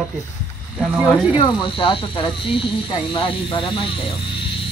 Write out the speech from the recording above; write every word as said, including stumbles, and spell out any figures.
一応肥料もさ、後から追肥みたいに周りにばらまいたよ。